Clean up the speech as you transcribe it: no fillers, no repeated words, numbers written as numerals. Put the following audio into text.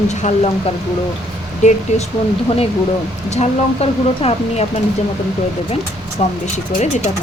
ঝাল লঙ্কার গুঁড়ো, 1.5 টিস্পুন ধনে গুঁড়ো। ঝাল লঙ্কার গুঁড়োটা আপনি আপনার নিজের মতন করে দেবেন, কম বেশি করে, যেটা।